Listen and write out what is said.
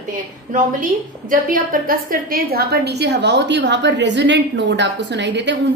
हैं। नॉर्मली जब भी आप परकस करते हैं, जहां पर नीचे हवा होती है वहां पर रेजोनेंट नोट आपको सुनाई देते हैं।